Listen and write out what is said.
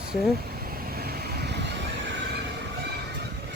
Sjoch.